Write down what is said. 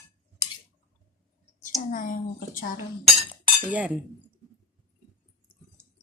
Sana yung kutsara. Ayan.